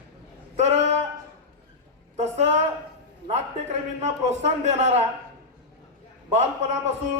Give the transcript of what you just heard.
तर तसं नाट्यप्रेमींना प्रोत्साहन देणारा बालपणापासून.